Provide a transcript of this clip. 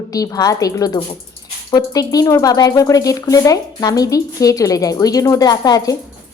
রুটি ভাত এগুলো দেবো। প্রত্যেক দিন ওর বাবা একবার করে গেট খুলে দেয়, নামিয়ে দিই, খেয়ে চলে যায়। ওই জন্য ওদের আশা আছে।